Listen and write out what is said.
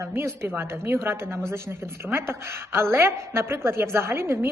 Вмію співати, вмію грати на музичних інструментах, але, наприклад, я взагалі не вмію.